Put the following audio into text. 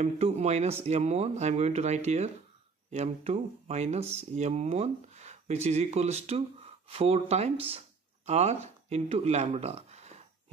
M2 minus M1, I am going to write here M2 minus M1, which is equals to 4 times R into lambda.